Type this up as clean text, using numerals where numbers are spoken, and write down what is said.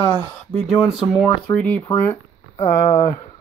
Be doing some more 3D print.